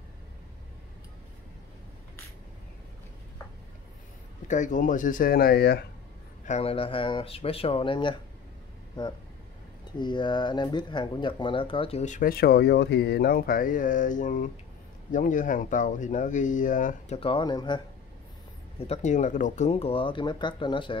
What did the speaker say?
Cây của MCC này, hàng này là hàng special anh em nha. Đó. Thì anh em biết hàng của Nhật mà nó có chữ special vô thì nó không phải giống như hàng tàu thì nó ghi cho có anh em ha. Thì tất nhiên là cái độ cứng của cái mép cắt đó nó sẽ